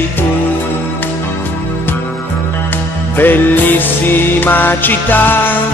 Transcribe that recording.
Tu, bellissima città.